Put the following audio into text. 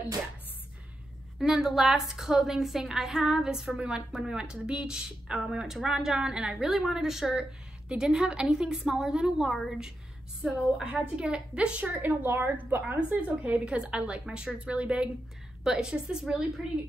Yes. And then the last clothing thing I have is from when we went to the beach. We went to Ronjon, and I really wanted a shirt. They didn't have anything smaller than a large, so I had to get this shirt in a large, but honestly it's okay because I like my shirts really big. But it's just this really pretty